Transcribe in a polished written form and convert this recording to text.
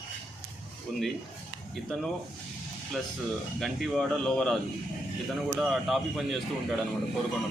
ఉంది. ఇతను ప్లస్ గంటివాడ లోవరాజు, ఇతను కూడా టాపీ పని చేస్తూ ఉంటాడు అనమాట కోరుకొండ.